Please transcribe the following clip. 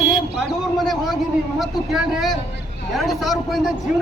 ಬಡವ್ರ ಮನೆಗೆ ಹೋಗಿ ನೀವು ಇವತ್ತು ಕೇಳ್ರಿ, 2000 ರೂಪಾಯಿಂದ ಜೀವನ.